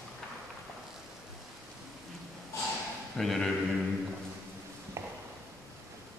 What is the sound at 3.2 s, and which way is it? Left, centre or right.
Speech, centre.